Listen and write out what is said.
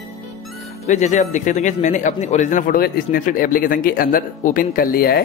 तो जैसे आप देख सकते हैं मैंने अपनी original photo Snapseed application के अंदर ओपन कर लिया है।